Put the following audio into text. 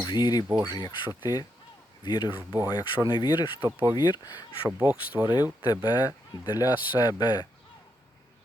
Вірі Божій, якщо ти віриш в Бога. Якщо не віриш, то повір, що Бог створив тебе для себе.